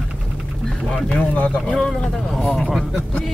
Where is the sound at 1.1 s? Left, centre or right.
Left.